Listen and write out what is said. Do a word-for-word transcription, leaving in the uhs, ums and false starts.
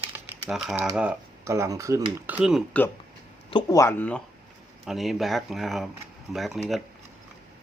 ราคาก็กำลังขึ้นขึ้นเกือบทุกวันเนาะ อันนี้ Black นะครับ Black นี่ก็